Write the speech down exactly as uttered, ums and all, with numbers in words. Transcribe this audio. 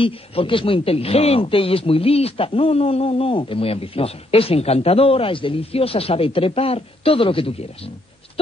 Porque es muy inteligente y es muy lista. No, no, no, no. Es muy ambiciosa. No, es encantadora, es deliciosa, sabe trepar, todo lo que tú quieras.